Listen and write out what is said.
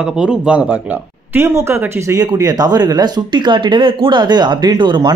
பார்க்க போறோம், வாங்க பார்க்கலாம். திமுக கட்சி செய்யக்கூடிய தவறுகளை சுட்டி காட்டிடவே கூடாது அப்படின்ற ஒரு மன